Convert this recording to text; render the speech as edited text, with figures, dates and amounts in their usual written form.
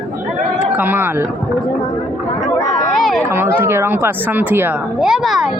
কামাল, কামাল থেকে রংপাস সান্থিয়া।